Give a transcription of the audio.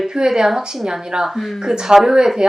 발표에 대한 확신이 아니라 그 자료에 대한.